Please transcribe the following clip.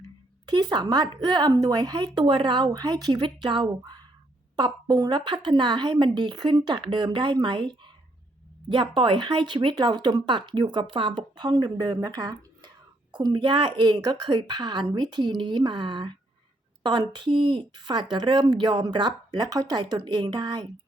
ที่สามารถเอื้ออำนวยให้ตัวเราให้ชีวิตเรา ปรับปรุงและพัฒนาให้มันดีขึ้นจากเดิมได้ไหม อย่าปล่อยให้ชีวิตเราจมปักอยู่กับความบกพร่องเดิมๆนะคะ คุณย่าเองก็เคยผ่านวิธีนี้มา ตอนที่ฝ่าจะเริ่มยอมรับและเข้าใจตนเองได้